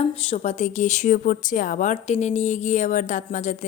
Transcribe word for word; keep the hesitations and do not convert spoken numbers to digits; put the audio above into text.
সোফাতে গিয়ে শুয়ে পড়ছে, আবার টেনে নিয়ে গিয়ে আবার দাঁত মাজাতে।